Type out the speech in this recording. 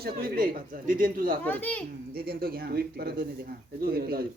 तू इकडे दीदी तुझा परत. दीदी दोघी. हा. तू एकटी परत दोन्ही दे, हा. हे दोघी जाऊ दे.